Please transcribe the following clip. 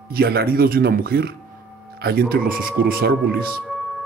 y alaridos de una mujer ahí entre los oscuros árboles.